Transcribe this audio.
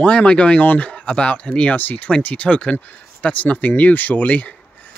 Why am I going on about an ERC20 token? That's nothing new, surely.